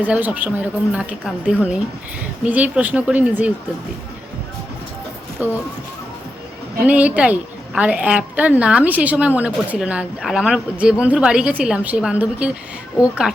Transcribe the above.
যাবে সবসময় এরকম নাকে কাঁদতে নেই, নিজেই প্রশ্ন করি, নিজেই উত্তর দিই। তো মানে এটাই। আর অ্যাপটার নামই সেই সময় মনে পড়ছিল না। আর আমার যে বন্ধুর বাড়ি গেছিলাম সেই বান্ধবীকে ও।